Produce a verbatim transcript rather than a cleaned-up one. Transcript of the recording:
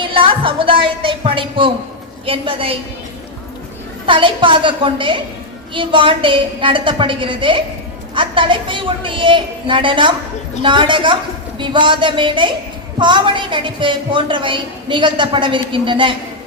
இல்லா சமுதாயத்தை படைப்போம் என்பதை தலைப்பாக கொண்டு இவ்வாண்டு நடத்தப்படுகிறது. அத்தலைப்பை ஒட்டியே நடனம், நாடகம், விவாத மேடை, பாவனை நடிப்பு போன்றவை நிகழ்த்தப்படவிருக்கின்றன.